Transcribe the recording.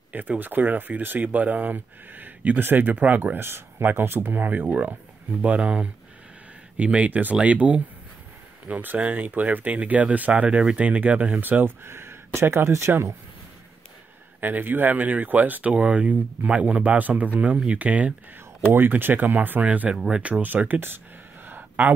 If it was clear enough for you to see, but you can save your progress like on Super Mario World. But he made this label, you know what I'm saying? He put everything together, soldered everything together himself. Check out his channel. And if you have any requests or you might want to buy something from him, you can. Or you can check out my friends at Retro Circuits. I